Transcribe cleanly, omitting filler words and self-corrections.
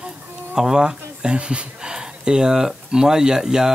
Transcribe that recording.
Au revoir. Et moi, il y a.